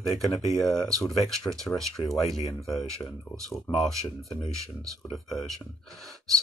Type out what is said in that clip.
They're going to be a sort of extraterrestrial alien version, or sort of Martian, Venusian sort of version.